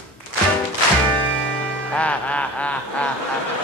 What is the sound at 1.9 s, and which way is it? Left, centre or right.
Music, left.